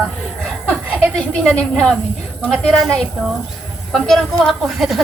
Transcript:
Ito yung tinanim namin. Mga tira na ito. Pampirang kuha ko na ito.